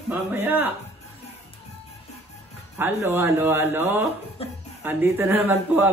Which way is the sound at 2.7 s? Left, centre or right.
Centre.